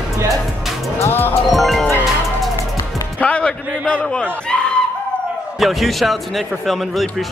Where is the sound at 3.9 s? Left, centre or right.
Centre.